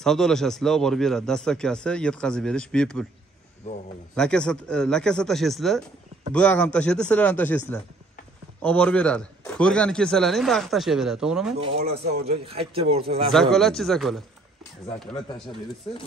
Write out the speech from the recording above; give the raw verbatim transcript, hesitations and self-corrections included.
Savdolashasizlar, olib borib beradi. Dastavkasi yetkazib berish bepul. Xudo xohlasa. Lakasa lakasa tashlaysizlar, bu yoq ham tashlaydi, sizlar ham tashlaysizlar. Olib borib beradi. Ko'rgani kelsalaring, baqi tashlab beradi, to'g'rimi? Xudo xohlasa, hoji hakka borsa. Zakolatchi, zakolat. Zakolat tashlab bersa.